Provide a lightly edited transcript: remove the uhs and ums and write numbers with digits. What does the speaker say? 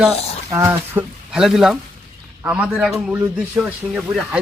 ফেলে দিলাম। আমাদের এখন মূল উদ্দেশ্য সিঙ্গাপুরে।